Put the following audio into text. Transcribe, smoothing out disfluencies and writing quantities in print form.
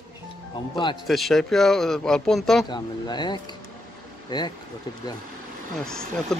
Mbagħad Tixxejpja għal-punta. Tagħmilha hekk, hekk u tibda.